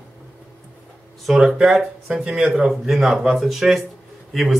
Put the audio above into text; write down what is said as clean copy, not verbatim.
45 сантиметров, длина 26 и